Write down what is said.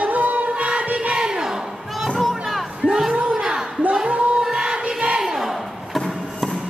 Una di meno! Non una! Non una! Non una di meno!